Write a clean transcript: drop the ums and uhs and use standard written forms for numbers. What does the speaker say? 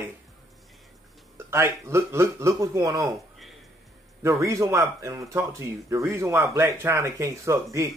Like, look what's going on. The reason why, and I'm gonna talk to you, the reason why Blac Chyna can't suck dick.